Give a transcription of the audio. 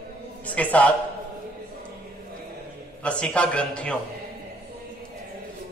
इसके साथ लसिका ग्रंथियों।